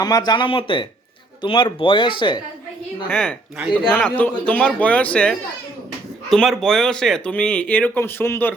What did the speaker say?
আমার জানা মতে তোমার বয়সে, হ্যাঁ, না না, তোমার বয়সে তুমি এরকম সুন্দর।